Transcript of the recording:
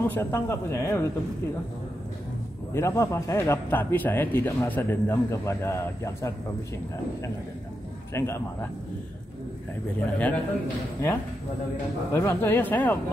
Saya tangkap, saya udah terbukti kan. Tidak apa-apa, tapi saya tidak merasa dendam kepada jaksa atau polisi, enggak. Saya nggak dendam, saya nggak marah. Saya biarin aja. Ya, Pak Wiranto ya saya.